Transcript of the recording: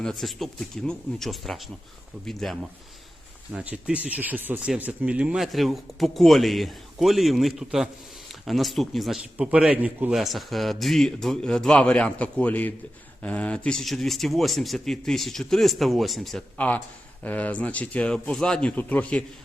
На це стоп такі, ну нічого страшного, обійдемо. Значить, 1670 мм по колії. Колії в них тут наступні, значить, по передніх колесах два варіанти колії, 1280 і 1380, а значить, по задній тут трохи.